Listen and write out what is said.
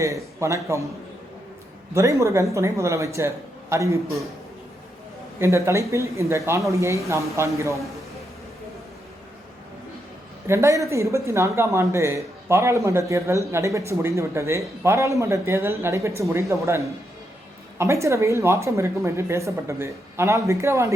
வணக்கம். துரைமுருகன் துணை முதலமைச்சர் அறிவிப்பு என்ற தலைப்பில் இந்த காணொளியை நாம் காண்கிறோம். 2024ஆம் ஆண்டு பாராளுமன்ற தேர்தல் நடைபெற்று முடிந்துவிட்டது. பாராளுமன்ற தேர்தல் நடைபெற்று முடிந்தவுடன் அமைச்சரவையில் மாற்றம் இருக்கும் என்று பேசப்பட்டது. ஆனால் விக்கிரவாண்டி.